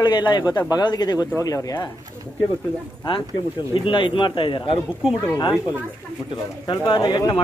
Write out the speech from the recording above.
ಎಲ್ಲ ಗೊತ್ತಾ? ಭಗವದ್ಗೀತೆ ಗೊತ್ತು ಹೋಗ್ಲಿ ಅವ್ರಿಗೆ. ಬುಕ್ಕೇ ಗೊತ್ತಿಲ್ಲ, ಬುಕ್ಕೇ ಮುಟ್ಟಿಲ್ಲ. ಇದನ್ನ ಇದು ಮಾಡ್ತಾ ಇದ್ದೀರಾ? ಯಾರು ಬುಕ್ಕು ಮುಟ್ಟಿರಲ್ಲ ಲೈಫಲ್ಲಿ, ಮುಟ್ಟಿರಲ್ಲ. ಸ್ವಲ್ಪ ಯೋಚನೆ.